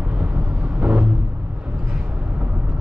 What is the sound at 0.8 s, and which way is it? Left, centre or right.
Vehicle, right.